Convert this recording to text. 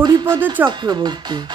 Haripada Chakraborty.